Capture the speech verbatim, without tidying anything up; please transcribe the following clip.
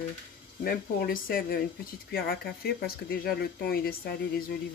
Même pour le sel, une petite cuillère à café, parce que déjà le thon il est salé, les olives.